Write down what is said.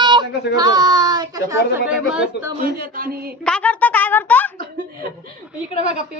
हाय, कशा सगळे मस्त मजेत आणि काय करतो, काय करतो? इकडे बघा.